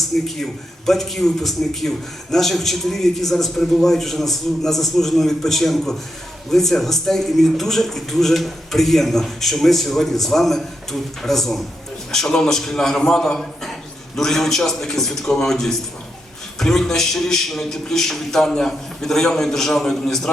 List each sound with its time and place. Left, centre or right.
0.1 s a man's voice: centre